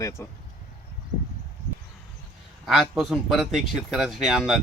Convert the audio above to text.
आजपासून परत एक शेतकऱ्यासाठी अंदाज.